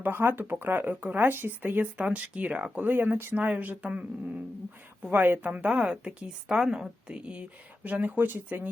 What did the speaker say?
Набагато кращий стає стан шкіри. А коли я починаю вже там, буває там, да, такий стан, от, і вже не хочеться.